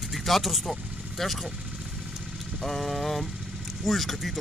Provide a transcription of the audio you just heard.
Diktatorstvo, teško. Uješka Tito.